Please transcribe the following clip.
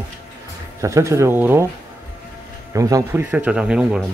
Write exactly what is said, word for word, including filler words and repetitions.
자, 전체적으로 영상 preset 저장해 놓은 걸 한번.